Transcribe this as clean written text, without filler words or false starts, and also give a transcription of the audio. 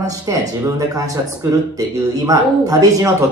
して自分で会社作るっていう今、旅路の途